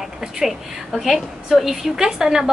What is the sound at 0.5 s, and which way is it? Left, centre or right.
A woman's voice, centre.